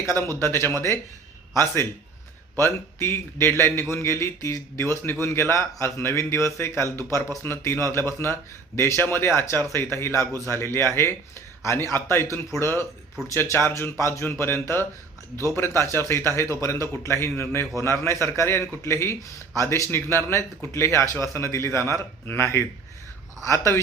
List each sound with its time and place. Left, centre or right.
0.2 s a man's voice: left
17.1 s a man's voice: left